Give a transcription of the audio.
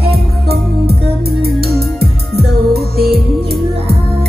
Em không cần giàu tiền như ai.